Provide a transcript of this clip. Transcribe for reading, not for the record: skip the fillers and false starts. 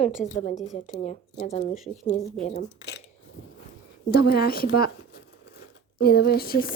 Wiem, czy zdobędziecie, czy nie. Ja tam już ich nie zbieram. Dobra, chyba. Nie, dobra, jeszcze jest.